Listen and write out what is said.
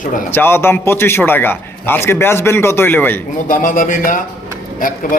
টাকা। চাওয়া দাম 2500 টাকা। আজকে বেচবেন কত হইলে ভাই? কোনো দামাদামি না, একেবারে।